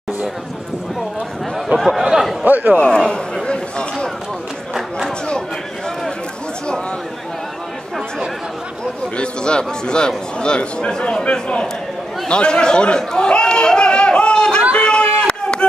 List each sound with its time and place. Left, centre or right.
1.8 s speech: centre
2.0 s a sound: centre
2.4 s a man's voice: right
2.8 s a man's voice: centre
3.4 s run: centre
4.7 s a sound: centre
9.1 s a man's voice: centre
12.3 s chatter: centre
14.7 s a sound: left